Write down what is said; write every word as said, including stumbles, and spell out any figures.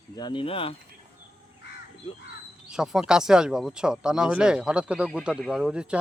জানি না। সবসময় কাছে আসবা, বুঝছো? তা না হলে হঠাৎ করে গুতা দিবে। আর ওদের।